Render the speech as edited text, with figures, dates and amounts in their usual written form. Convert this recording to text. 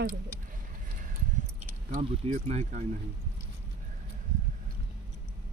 तांबूत येत नाही, काय नाही.